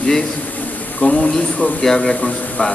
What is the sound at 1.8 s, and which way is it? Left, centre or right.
Speech, centre.